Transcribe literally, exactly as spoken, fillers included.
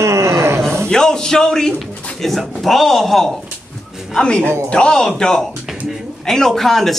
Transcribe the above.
Yo, shorty is a ball hog. I mean a dog dog. Ain't no kind of.